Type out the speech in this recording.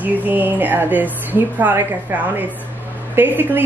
Using this new product I found. It's basically